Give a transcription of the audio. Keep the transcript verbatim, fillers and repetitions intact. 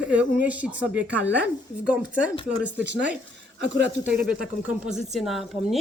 Umieścić sobie kallę w gąbce florystycznej. Akurat tutaj robię taką kompozycję na pomnik.